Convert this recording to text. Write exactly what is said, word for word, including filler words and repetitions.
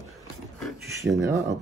Ciśnienia.